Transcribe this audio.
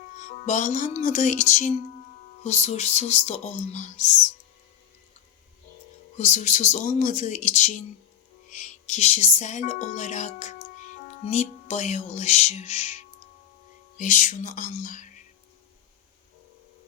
Bağlanmadığı için huzursuz da olmaz. Huzursuz olmadığı için kişisel olarak Nibba'ya ulaşır ve şunu anlar.